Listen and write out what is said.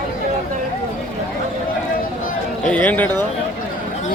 ಏನು ರೇಟ್ ಅದು?